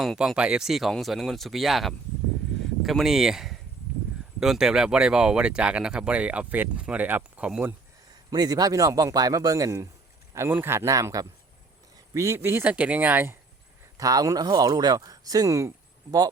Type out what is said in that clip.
ป้องไป FC ของสวนองุ่นสุปิยาครับ ก็มื้อนี้ โดนเติบแล้วบ่ได้เว้าบ่ได้จากันนะครับบ่ได้อัพเฟซบ่ได้อัพข้อมูล มื้อนี้สิพาพี่น้องป้องไปมาเบิ่งกันองุ่นขาดน้ำครับ วิธีสังเกตง่ายๆ ถ้าองุ่นเขาออกลูกแล้ว ซึ่งบ่